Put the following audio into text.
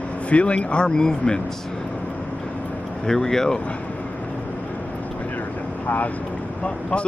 Feeling our movements. Here we go.